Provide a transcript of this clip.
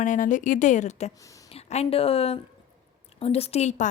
ಮನೆಯಲ್ಲಿ ಇದ್ದೇ ಇರುತ್ತೆ. ಆ್ಯಂಡ್ ಒಂದು ಸ್ಟೀಲ್ ಪಾತ್ರೆ.